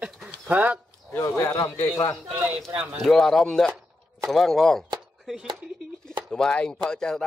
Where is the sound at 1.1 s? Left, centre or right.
Left.